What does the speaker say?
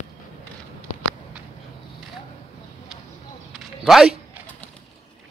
Vai!